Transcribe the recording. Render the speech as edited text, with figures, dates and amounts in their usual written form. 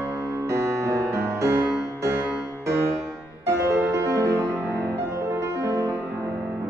(no speech)